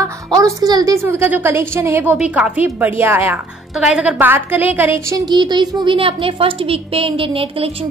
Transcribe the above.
और उसके चलते इस मूवी का जो कलेक्शन है वो भी काफी बढ़िया आया। तो गाइस अगर बात करें कलेक्शन की तो इस मूवी ने अपने फर्स्ट वीक पे Indian net collection.